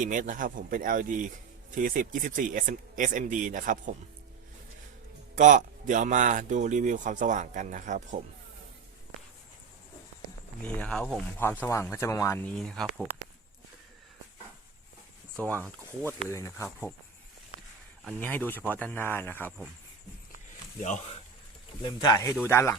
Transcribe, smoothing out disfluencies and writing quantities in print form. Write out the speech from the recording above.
เมตรนะครับผมเป็น LED T10 24 SMD นะครับผม ก็เดี๋ยวมาดูรีวิวความสว่างกันนะครับผม นี่นะครับผมความสว่างก็จะประมาณนี้นะครับผม สว่างโคตรเลยนะครับผม อันนี้ให้ดูเฉพาะด้านหน้านะครับผม เดี๋ยวเริ่มถ่ายให้ดูด้านหลัง